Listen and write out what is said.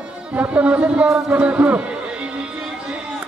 Captain Ajit ବେଉରାଙ୍କ ବ୍ୟାଟରୁ।